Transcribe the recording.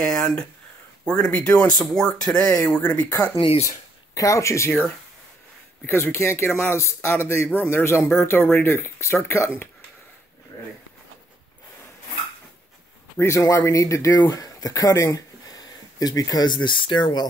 And we're going to be doing some work today. We're going to be cutting these couches here because we can't get them out of the room. There's Umberto ready to start cutting. Ready. Reason why we need to do the cutting is because this stairwell.